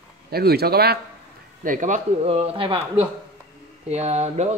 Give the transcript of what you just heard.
Sẽ gửi cho các bác để các bác tự thay vào cũng được, thì đỡ.